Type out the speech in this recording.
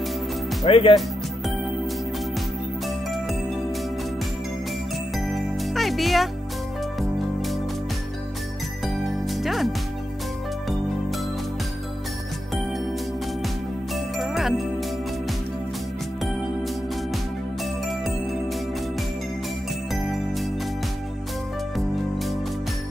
Where you go? Hi, Bea. What you doing? Go for a run.